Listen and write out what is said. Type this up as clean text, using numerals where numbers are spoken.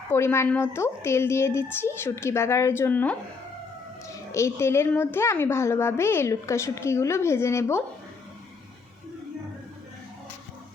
পরিমাণ মতো তেল দিয়ে দিচ্ছি শুটকি বাগারের জন্য। এই তেলের মধ্যে আমি ভালোভাবে এই লুটকা শুটকিগুলো ভেজে নেব।